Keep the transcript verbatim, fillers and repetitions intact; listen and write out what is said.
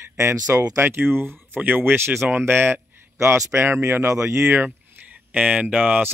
And so thank you for your wishes on that. God spare me another year. And, uh, so.